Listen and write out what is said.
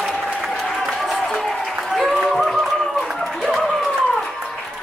Juhu! Juhu!